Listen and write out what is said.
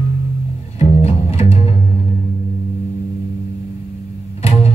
(no speech)